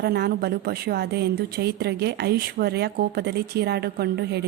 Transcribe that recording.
ನಾನು ಬಲಿಪಶು ಆದೆ ಎಂದು ಚೈತ್ರಗೆ ಐಶ್ವರ್ಯ ಕೋಪದಲ್ಲಿ ಚೀರಾಡಿಕೊಂಡು ಹೇಳಿದರು.